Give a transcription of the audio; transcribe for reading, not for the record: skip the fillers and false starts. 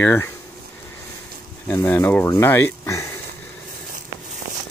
Here, and then overnight.